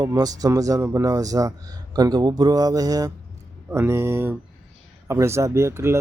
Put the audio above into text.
મસ્ત મજાનો બનાવે ચા, કારણ કે ઉભરો આવે છે. અને આપણે ચા બે કરેલા.